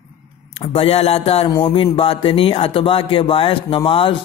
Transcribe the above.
बजा लाता है। और मोमिन बातिनी अतबा के बायस नमाज।